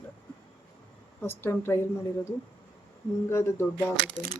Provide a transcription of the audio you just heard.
First time trial ಮಾಡಿರೋದು, ಹಿಂಗಾದ್ರೆ ದೊಡ್ಡ ಆಗುತ್ತೆ.